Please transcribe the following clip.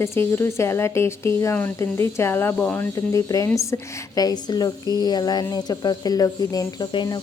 చిగురు చాలా టేస్టీగా ఉంటుంది, చాలా బాగుంటుంది ఫ్రెండ్స్. రైస్లోకి అలానే చపాతీల్లోకి దేంట్లోకైనా.